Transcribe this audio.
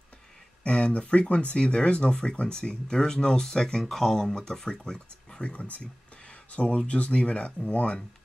And the frequency, there is no frequency. There is no second column with the frequency. So we'll just leave it at 1.